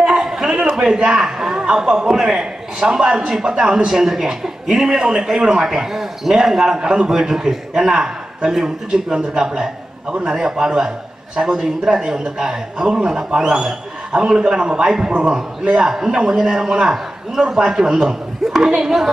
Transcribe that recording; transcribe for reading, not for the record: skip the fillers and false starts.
கிளுகிழு போயிருக்கேன். அப்ப போனவன் சம்பாரிச்சு இப்பதான் வந்து சேர்ந்திருக்கேன். இனிமேல் உன்னை கைவிட மாட்டேன். நேரங்காலம் கடந்து போயிட்டு இருக்கு. ஏன்னா தம்பி முத்துச்சிற்பி வந்திருக்காப்புல, அவர் நிறைய பாடுவார். சகோதரி இந்திரா தேவி வந்திருக்காங்க, அவங்களும் நல்லா பாடுவாங்க. அவங்களுக்கெல்லாம் நம்ம வாய்ப்பு கொடுக்கணும் இல்லையா? இன்னும் கொஞ்ச நேரம் போனா இன்னொரு பார்ட்டி வந்துடும்.